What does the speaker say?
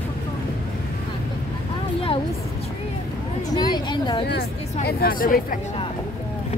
Ah, yeah, with tree and this one, the reflection.